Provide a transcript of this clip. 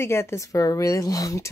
To get this for a really long